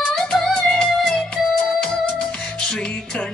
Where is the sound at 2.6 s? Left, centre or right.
Centre.